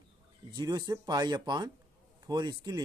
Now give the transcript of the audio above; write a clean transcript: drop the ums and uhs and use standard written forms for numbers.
0 से पाई अपान 4 इसकी।